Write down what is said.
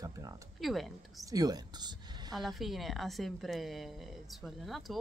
Campionato. Juventus. Juventus. Alla fine ha sempre il suo allenatore.